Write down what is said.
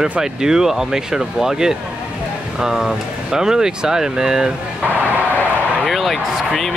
But if I do, I'll make sure to vlog it. But I'm really excited, man. I hear like screaming.